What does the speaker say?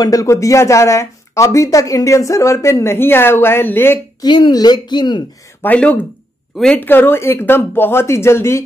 Bundle को दिया जा रहा है। अभी तक इंडियन सर्वर पे नहीं आया हुआ है, लेकिन भाई लोग वेट करो, एकदम बहुत ही जल्दी।